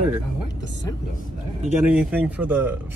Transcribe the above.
I like the sound of that. You got anything for the